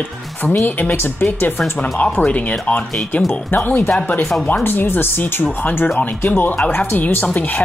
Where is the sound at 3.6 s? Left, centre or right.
Left.